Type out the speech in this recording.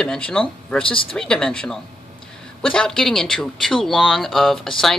Dimensional versus three-dimensional. Without getting into too long of a scientific